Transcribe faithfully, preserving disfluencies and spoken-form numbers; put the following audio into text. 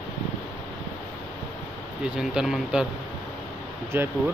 ये जंतर मंतर जयपुर।